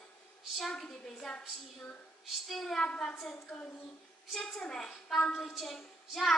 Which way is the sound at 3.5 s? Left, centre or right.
Centre.